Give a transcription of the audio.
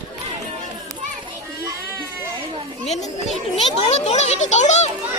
নে নে নে, একটু নে, দৌড়ো দৌড়ো, একটু দৌড়ো।